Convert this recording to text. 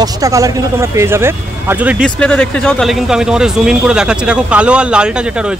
10টা কালার কিন্তু তোমরা পেয়ে যাবে। আর যদি ডিসপ্লেতে দেখতে চাও তাহলে কিন্তু আমি তোমাদের জুম ইন করে দেখাচ্ছি। দেখো কালো আর লালটা যেটা রয়েছে।